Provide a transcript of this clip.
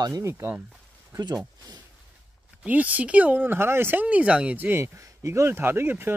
아니니까. 그죠? 이 시기에 오는 하나의 생리장이지 이걸 다르게 표현.